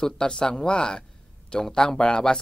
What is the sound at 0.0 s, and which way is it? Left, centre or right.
Speech, left.